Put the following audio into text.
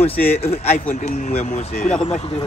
Monchè, iPhone te m wè monchè. Kounya konn mache telefòn.